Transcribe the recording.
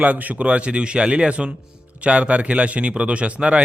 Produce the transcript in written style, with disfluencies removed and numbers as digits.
शुक्रवारच्या दिवशी आलेली असून 4 तारखेला शनी प्रदोष असणार आहे.